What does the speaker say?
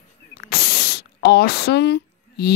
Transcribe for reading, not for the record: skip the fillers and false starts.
Awesome.